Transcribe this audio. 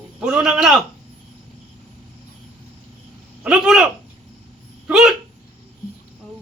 Puno ng ano? Anong puno? Sagot!